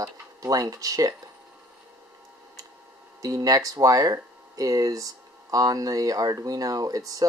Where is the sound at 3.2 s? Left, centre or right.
Right.